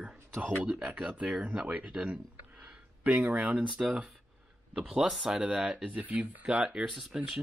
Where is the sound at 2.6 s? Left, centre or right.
Right; by 5.4 s centre.